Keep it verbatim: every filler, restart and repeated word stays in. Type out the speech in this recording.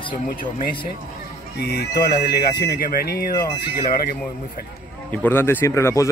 Hace muchos meses y todas las delegaciones que han venido, así que la verdad que muy, muy feliz. Importante siempre el apoyo.